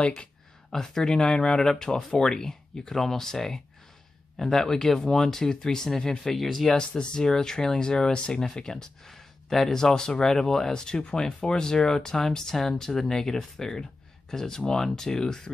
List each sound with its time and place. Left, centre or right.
0.7 s speech: centre
7.0 s speech: centre